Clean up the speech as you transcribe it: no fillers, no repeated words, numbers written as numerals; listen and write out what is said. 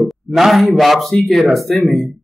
ना ही वापसी के रास्ते में।